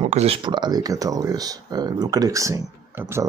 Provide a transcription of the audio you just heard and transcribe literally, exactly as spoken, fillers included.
Uma coisa esporádica, talvez. Eu creio que sim. Apesar